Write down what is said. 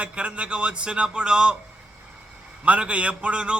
క్రిందకు వచ్చినప్పుడు మనకు ఎప్పుడునూ.